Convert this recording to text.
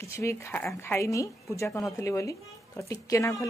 କିଛି ବି ଖାଇନି, ପୂଜା କରିନଥିଲି ବୋଲି। ତ ଟିକେ ନା ଖାଲି।